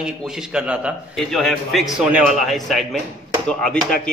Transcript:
की कोशिश कर रहा था। ये जो है फिक्स होने वाला है इस साइड में, तो अभी तक।